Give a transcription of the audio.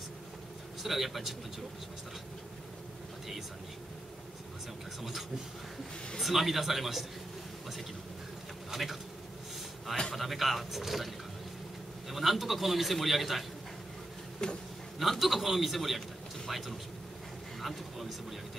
そしたらやっぱり10分15分しましたら、店員さんに「すいませんお客様」とつまみ出されまして、席の方やっぱダメかと、あやっぱダメかっつって2人で考えて、でもなんとかこの店盛り上げたい、なんとかこの店盛り上げたい、ちょっとバイトの気分、なんとかこの店盛り上げて。